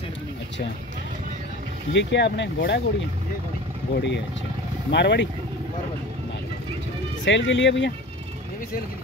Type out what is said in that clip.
अच्छा, ये क्या आपने घोड़ा है घोड़ी है? घोड़ी है। अच्छा, मारवाड़ी? मारवाड़ी। सेल के लिए भैया? ये भी सेल के।